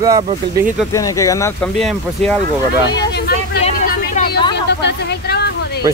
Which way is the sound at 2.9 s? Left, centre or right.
Left.